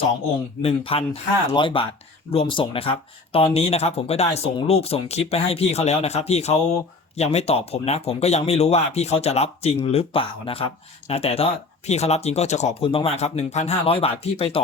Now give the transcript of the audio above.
2 องค์ 1,500 บาทรวมส่งนะครับ ตอนนี้นะครับผมก็ได้ส่งรูปส่งคลิปไปให้พี่เขาแล้วนะครับ พี่เขายังไม่ตอบผมนะ ผมก็ยังไม่รู้ว่าพี่เขาจะรับจริงหรือเปล่านะครับนะแต่ถ้าพี่เขารับจริงก็จะขอบคุณมากๆครับ 1,500 บาทพี่ไปต่อ